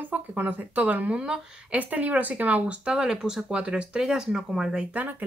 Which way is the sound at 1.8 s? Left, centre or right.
Right.